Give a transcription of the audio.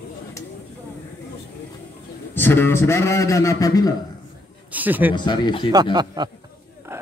Saudara-saudara, dan apabila Awasari FC tidak.